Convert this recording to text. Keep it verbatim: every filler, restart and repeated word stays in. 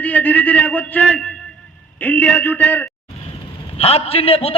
দিয়ে ধীরে ধীরে এগোচ্ছে ইন্ডিয়া জোটের হাত চিহ্নে।